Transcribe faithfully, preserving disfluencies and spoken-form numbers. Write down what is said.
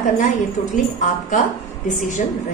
करना है ये टोटली आपका डिसीजन।